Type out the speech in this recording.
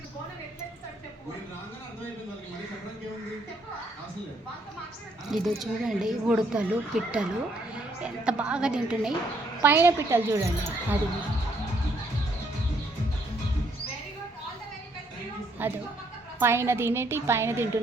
ఇది చూడండి, ఉడతలు పిట్టలు ఎంత బాగా తింటున్నాయి. పైన పిట్టలు చూడండి, అది అదో పైన తినేటి పైన తింటున్నాయి.